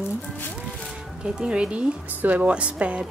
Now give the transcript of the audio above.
Getting ready. So I bawa spare.